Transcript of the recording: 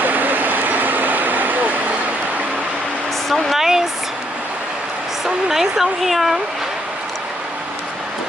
So nice. So nice out here.